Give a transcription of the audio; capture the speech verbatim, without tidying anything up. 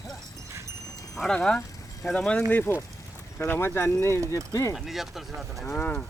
ఆడగా పెద్ద మందిని తీపు, పెద్ద మంచి అన్నీ చెప్పి అన్ని చెప్తాడు. ఆ.